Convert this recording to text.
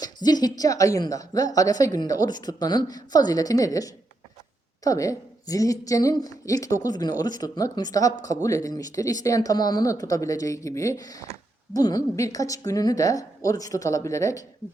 Zilhicce ayında ve Arefe gününde oruç tutmanın fazileti nedir? Tabi Zilhicce'nin ilk 9 günü oruç tutmak müstehap kabul edilmiştir. İsteyen tamamını tutabileceği gibi bunun birkaç gününü de oruç tutabilerek.